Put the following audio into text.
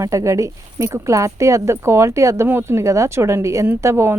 గడి. మీకు క్వాలిటీ అర్థమవుతుంది కదా, చూడండి ఎంత బాగుంది.